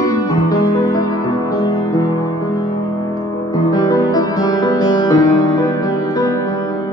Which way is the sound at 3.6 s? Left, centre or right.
Centre.